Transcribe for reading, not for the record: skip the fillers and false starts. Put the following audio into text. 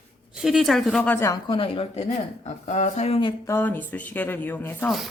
실이 잘 들어가지 않거나 이럴 때는 아까 사용했던 이쑤시개를 이용해서